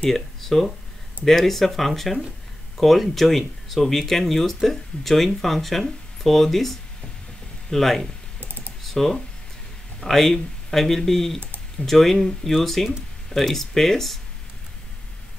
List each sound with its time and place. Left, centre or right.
0.1 s speech: centre
8.4 s typing: right
8.8 s speech: centre